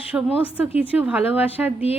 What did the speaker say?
সমস্ত কিছু ভালোবাসা দিয়ে।